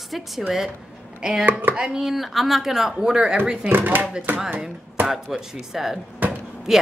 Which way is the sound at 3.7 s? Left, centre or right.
Right.